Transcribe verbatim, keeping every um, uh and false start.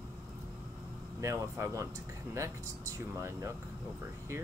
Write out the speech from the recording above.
Now if I want to connect to my NUC over here,